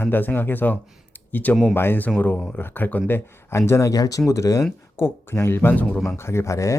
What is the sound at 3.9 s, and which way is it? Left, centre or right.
Speech, left.